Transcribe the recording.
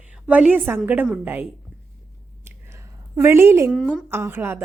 വലിയ സങ്കടമുണ്ടായി. വെളിയിലെങ്ങും ആഹ്ലാദം.